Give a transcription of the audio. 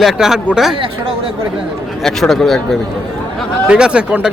একটা হাট গোটা 100 টাকা করে একবারে কিনা যাবে। 100 টাকা করে একবার বিক্রি হবে। ঠিক আছে, কন্ট্যাক্ট।